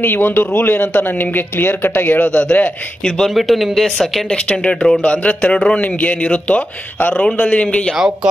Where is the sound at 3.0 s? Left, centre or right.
Centre.